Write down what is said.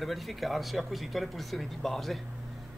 Verificare se ho acquisito le posizioni di base.